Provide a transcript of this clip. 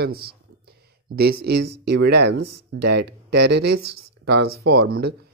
This is evidence that terrorists transformed